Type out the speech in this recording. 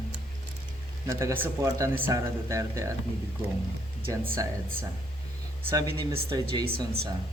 Na taga-suporta ni Sara Duterte at ni Digong dyan sa EDSA. Sabi ni Mr. Jason sa.